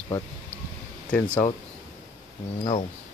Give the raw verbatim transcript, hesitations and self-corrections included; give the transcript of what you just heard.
But turns out, no.